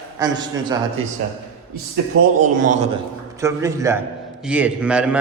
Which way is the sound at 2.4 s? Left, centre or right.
Right.